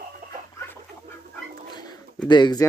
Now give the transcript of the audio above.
De exemplu,